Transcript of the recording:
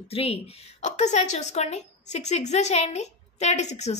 3. ఒక్కసారి చూసుకోండి, 6 6 చేయండి, 36.